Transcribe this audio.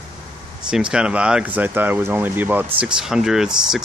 Seems kind of odd because I thought it would only be about 600,